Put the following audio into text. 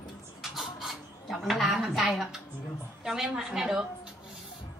Chồng em là ăn cay hả? Chồng em ăn cay được.